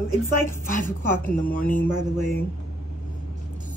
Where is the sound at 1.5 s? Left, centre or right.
Left.